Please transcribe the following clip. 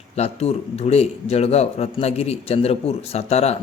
Latur, Dhule, Jalgaon, Ratnagiri, Chandrapur, Satara.